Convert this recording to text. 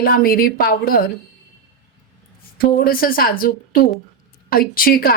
मिरी पावडर, थोडंसं साजूक तूप ऐच्छिक.